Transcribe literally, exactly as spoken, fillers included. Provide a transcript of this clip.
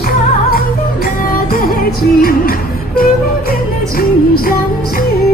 上的那得情，不跟那情相惜。